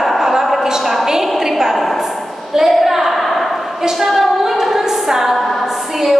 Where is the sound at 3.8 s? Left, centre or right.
Centre.